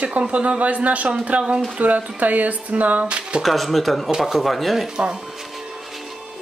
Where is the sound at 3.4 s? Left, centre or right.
Centre.